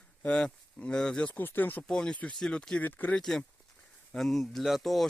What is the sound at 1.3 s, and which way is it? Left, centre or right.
Speech, left.